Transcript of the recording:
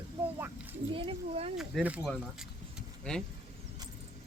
ഇതിന് പോവാന്ന്. ഇതിന് പോവാന്നാ? ഏ?